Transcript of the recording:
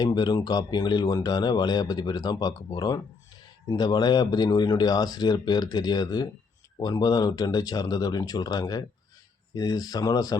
ஐம்பெரும் காப்பியங்களில் ஒன்றான வளையாபதி பற்றி தான் பார்க்க போகிறோம். இந்த வளையாபதி நூலினுடைய ஆசிரியர் பெயர் தெரியாது. 9ஆம் நூற்றாண்டை சார்ந்தது அப்படின்னு சொல்கிறாங்க. இது சமண.